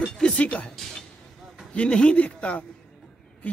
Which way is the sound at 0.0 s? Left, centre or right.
Left.